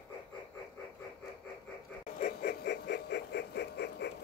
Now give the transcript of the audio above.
(no speech)